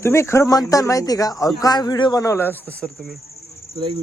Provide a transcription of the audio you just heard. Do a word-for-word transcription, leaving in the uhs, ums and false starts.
तुम्ही खरं म्हणता माहिती का? अहो, काय व्हिडिओ बनवला असतो सर तुम्ही. तुला एक.